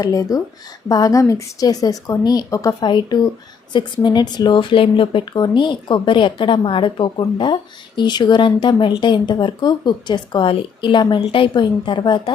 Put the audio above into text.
లేదు, బాగా మిక్స్ చేసేసుకొని ఒక 5 to 6 minutes లో ఫ్లేమ్లో పెట్టుకొని కొబ్బరి ఎక్కడ మాడిపోకుండా ఈ షుగర్ అంతా మెల్ట్ అయ్యేంత వరకు కుక్ చేసుకోవాలి. ఇలా మెల్ట్ అయిపోయిన తర్వాత.